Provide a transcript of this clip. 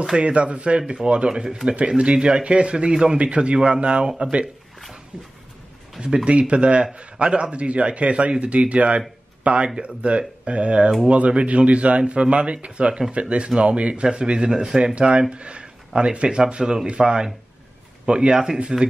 Say is, as I said before, I don't know if it's going to fit in the DJI case with these on, because you are now a bit, it's a bit deeper there. I don't have the DJI case, I use the DJI bag that was originally designed for Mavic, so I can fit this and all my accessories in at the same time, and it fits absolutely fine. But yeah, I think this is a